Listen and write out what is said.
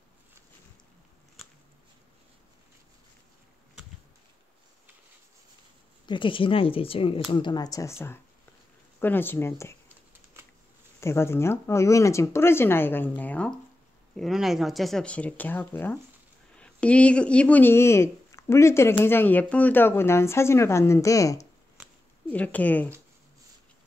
이렇게 긴 아이도 있죠. 이 정도 맞춰서 끊어주면 되거든요. 여기는 지금 부러진 아이가 있네요. 이런 아이는 어쩔 수 없이 이렇게 하고요. 이분이 물릴 때는 굉장히 예쁘다고 난 사진을 봤는데 이렇게.